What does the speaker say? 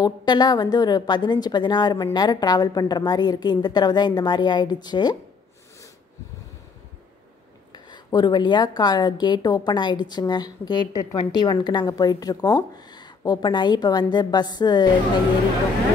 டோட்டலாக வந்து ஒரு 15-16 மணி நேரம் ட்ராவல் பண்ணுற மாதிரி இருக்குது. இந்த தடவை தான் இந்த மாதிரி ஆயிடுச்சு. ஒரு வழியாக கேட் ஓப்பன் ஆகிடுச்சுங்க. கேட்டு 21க்கு நாங்கள் போயிட்டுருக்கோம். ஓப்பன் ஆகி இப்போ வந்து பஸ்ஸு ஏறிட்டோம்.